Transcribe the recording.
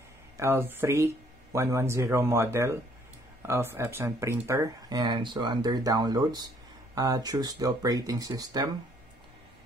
L3110 model of Epson printer. And so under downloads, choose the operating system.